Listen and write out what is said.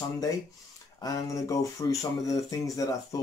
Sunday. And I'm going to go through some of the things that I thought.